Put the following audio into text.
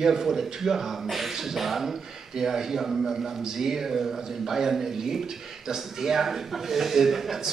Vor der Tür haben, sozusagen, der hier am See, also in Bayern lebt, dass der